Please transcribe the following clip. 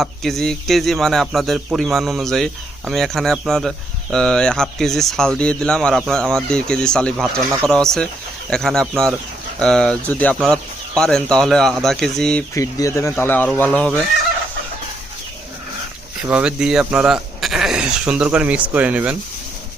Half KG, KG মানে আপনাদের পরিমাণ অনুযায়ী। আমি এখানে আপনার হাফ কেজি চাল দিয়ে দিলাম, আর আপনার আমার 1.5 কেজি চালি ভাত রান্না করা আছে। এখানে আপনার যদি আপনারা পারেন তাহলে আধা কেজি ফিড দিয়ে দেবেন, তাহলে আরও ভালো হবে। এভাবে দিয়ে আপনারা সুন্দর করে মিক্স করে নেবেন।